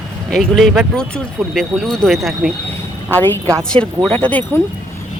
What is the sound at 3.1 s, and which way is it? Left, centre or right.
Speech, left.